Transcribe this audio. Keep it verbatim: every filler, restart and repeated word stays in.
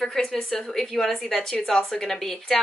For Christmas, so if you want to see that too, it's also going to be down.